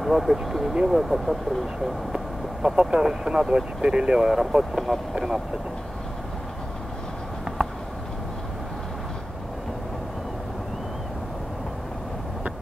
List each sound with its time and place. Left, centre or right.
0.0 s speech: centre
2.1 s a sound: centre
3.0 s speech: centre